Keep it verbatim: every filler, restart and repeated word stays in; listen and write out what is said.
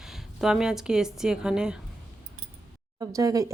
তো আমি আজকে এসেছি এখানে। সব জায়গায়।